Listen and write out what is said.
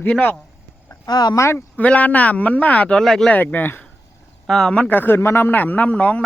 พี่น้อง มาเวลาน้ำมันมาตอนแรกๆ เนี่ย มันก็ขึ้นมานำน้ำนำหนอง